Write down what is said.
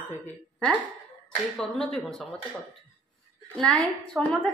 ହେଁ। କେହି କରୁନଥିବେ କଣ? ସମସ୍ତେ କରୁଥିବେ। ନାଇଁ, ସମସ୍ତେ।